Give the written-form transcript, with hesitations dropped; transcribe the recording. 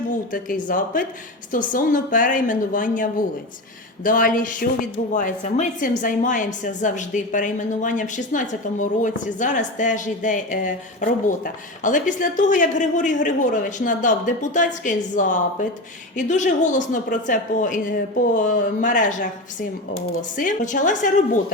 Був такий запит стосовно перейменування вулиць. Далі що відбувається? Ми цим займаємося завжди, перейменуванням в 2016 році, зараз теж йде робота. Але після того, як Григорій Григорович надав депутатський запит і дуже голосно про це по мережах всім оголосив, почалася робота.